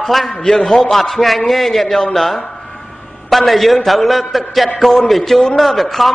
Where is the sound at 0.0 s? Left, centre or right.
Centre.